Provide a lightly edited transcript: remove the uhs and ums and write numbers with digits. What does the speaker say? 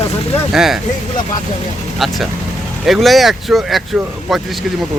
হ্যাঁ। এইগুলা বাদ যাবে। আচ্ছা, এগুলাই 100-135 কেজি মতো।